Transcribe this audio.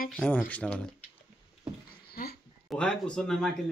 أيوه هيك اشتغلت. وهيك وصلنا معكم.